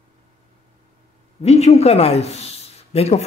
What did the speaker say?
21 canais. Bem que eu